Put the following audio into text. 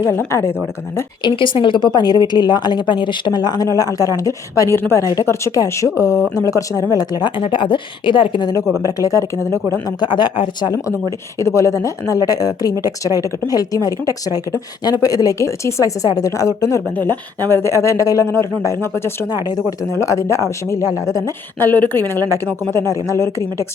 വെള്ളം ആഡ് ചെയ്ത് കൊടുക്കുന്നുണ്ട്. ഇൻ കേസ് നിങ്ങൾക്കിപ്പോൾ പനീർ വീട്ടിലില്ല, അല്ലെങ്കിൽ പനീർ ഇഷ്ടമല്ല, അങ്ങനെയുള്ള ആൾക്കാരാണെങ്കിൽ പനീറിന് പകരമായിട്ട് കുറച്ച് കാഷ്യൂ നമ്മൾ കുറച്ച് നേരം വെള്ളത്തിലിടാം. എന്നിട്ട് അത് ഇത് അരയ്ക്കുന്നതിന്റെ കൂടെ, ബ്രക്കിലേക്ക് അരയ്ക്കുന്നതിന്റെ കൂടെ നമുക്ക് അത് അരച്ചാലും ഒന്നും കൂടി ഇതുപോലെ തന്നെ നല്ല ക്രീമി ടെക്സ്ചറായിട്ട് കിട്ടും, ഹെൽത്തിയുമായിരിക്കും, ടെക്സ്ചറായി കിട്ടും. ഞാനിപ്പോൾ ഇതിലേക്ക് cheese slices add ചെയ്തിട്ടുണ്ട്. അതൊട്ടും നിർബന്ധമില്ല. ഞാൻ വെറുതെ അത് എന്റെ കയ്യിൽ അങ്ങനെ ഒരെണ്ണം ഉണ്ടായിരുന്നു, അപ്പോൾ ജസ്റ്റ് ഒന്ന് ആഡ് ചെയ്ത് കൊടുത്തതേ ഉള്ളൂ. അതിന്റെ ആവശ്യമില്ല. അല്ലാതെ തന്നെ നല്ലൊരു ക്രീമി നിങ്ങൾ ഉണ്ടാക്കി നോക്കുമ്പോൾ തന്നെ അറിയാം, നല്ലൊരു ക്രീമി.